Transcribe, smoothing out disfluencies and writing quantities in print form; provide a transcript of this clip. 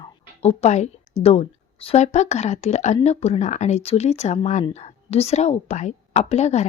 उपाय 2. स्वयंपाकघरातील अन्नपूर्णा आणि चुलीचा मान. दुसरा उपाय, आपल्या घरात.